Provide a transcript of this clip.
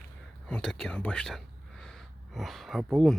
Отаке, ну, бачите. О, Аполлон.